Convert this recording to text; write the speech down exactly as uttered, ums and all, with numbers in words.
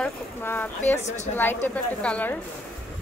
Paste light টাইপের একটা colour.